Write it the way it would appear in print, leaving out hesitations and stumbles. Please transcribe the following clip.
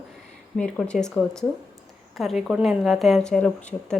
మీరు కూడా చేసుకోవచ్చు. కర్రీ కూడా నేను ఎలా తయారు చేయాలో ఇప్పుడు చెప్తాను.